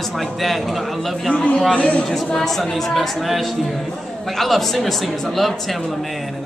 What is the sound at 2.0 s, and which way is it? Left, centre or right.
A woman's voice, centre.